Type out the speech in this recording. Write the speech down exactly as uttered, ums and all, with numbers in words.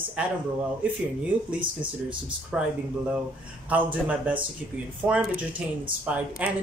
Adam Ruel. If you're new, please consider subscribing below. I'll do my best to keep you informed, entertained, inspired, and